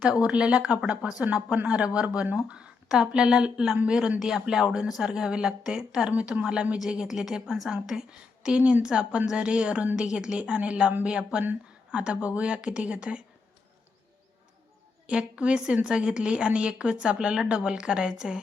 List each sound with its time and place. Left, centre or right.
0.1 s a woman's voice: right
6.1 s a woman's voice: right
8.4 s a woman's voice: right
15.0 s a woman's voice: centre